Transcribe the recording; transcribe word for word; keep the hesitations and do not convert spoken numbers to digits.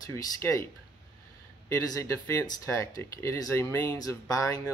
To escape. It is a defense tactic. It is a means of buying them.